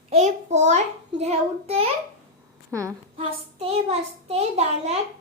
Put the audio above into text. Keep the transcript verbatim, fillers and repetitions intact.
এরপর ঢেউতে হ্যাঁ। ভাসতে ভাসতে ডানা।